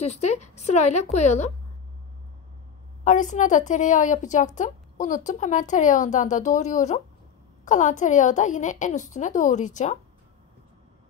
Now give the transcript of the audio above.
Üste sırayla koyalım. Arasına da tereyağı yapacaktım. Unuttum. Hemen tereyağından da doğruyorum. Kalan tereyağı da yine en üstüne doğrayacağım.